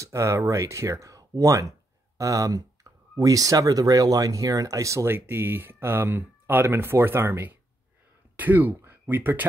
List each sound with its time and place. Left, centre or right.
0.0 s speech: right
5.1 s speech: right